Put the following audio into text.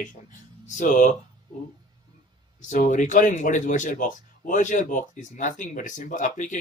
So recalling what is VirtualBox. VirtualBox is nothing but a simple application.